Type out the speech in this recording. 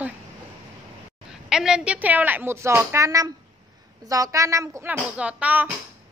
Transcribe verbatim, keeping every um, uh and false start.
Em lên tiếp theo lại một giò K năm. Giò K năm cũng là một giò to.